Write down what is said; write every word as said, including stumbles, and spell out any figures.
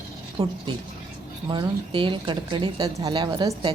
फुटतील, म्हणून तेल कडकडीत झाल्यावरच त्या.